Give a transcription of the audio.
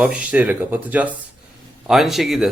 Şişleriyle kapatacağız. Aynı şekilde.